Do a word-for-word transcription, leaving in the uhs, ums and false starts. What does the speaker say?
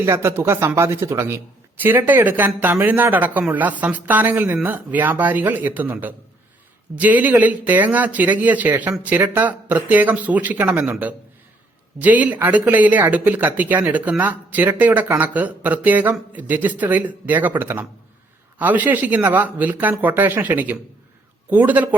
ഇല്ലാത്ത തുക സമ്പാദിച്ചു തുടങ്ങി. ചിരട്ടയെടുക്കാൻ തമിഴ്നാടടക്കമുള്ള സംസ്ഥാനങ്ങളിൽ നിന്ന് വ്യാപാരികൾ എത്തുന്നുണ്ട്. ജയിലുകളിൽ തേങ്ങ ചിരകിയ ശേഷം ചിരട്ട പ്രത്യേകം സൂക്ഷിക്കണമെന്നുണ്ട്. ജയിൽ അടുക്കളയിലെ അടുപ്പിൽ കത്തിക്കാൻ എടുക്കുന്ന ചിരട്ടയുടെ കണക്ക് പ്രത്യേകം രജിസ്റ്ററിൽ രേഖപ്പെടുത്തണം. അവശേഷിക്കുന്നവ വിൽക്കാൻ കൊട്ടേഷൻ ക്ഷണിക്കും. കൂടുതൽ.